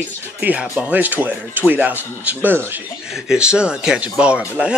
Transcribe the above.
He hop on his Twitter, tweet out some bullshit. His son catch a bar, but like,